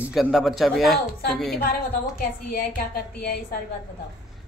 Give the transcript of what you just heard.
गंदा बच्चा भी है। सानवी के बारे में बताओ, वो कैसी है, क्या करती है, ये सारी बात बताओ।